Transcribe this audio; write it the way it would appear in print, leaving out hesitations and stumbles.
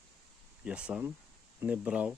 Я сам не брав.